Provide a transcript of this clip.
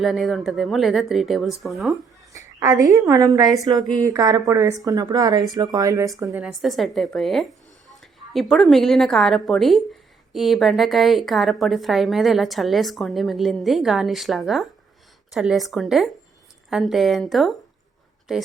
అనేది ఉంటుందేమో, లేదా 3 టేబుల్ స్పూను. అది మనం రైస్లోకి కారపొడి వేసుకున్నప్పుడు ఆ రైస్లోకి ఆయిల్ వేసుకుని తినేస్తే సెట్ అయిపోయాయి. ఇప్పుడు మిగిలిన కారపొడి ఈ బెండకాయ కారపొడి ఫ్రై మీద ఇలా చల్లేసుకోండి. మిగిలింది గార్నిష్ లాగా చల్లేసుకుంటే అంతే, ఎంతో.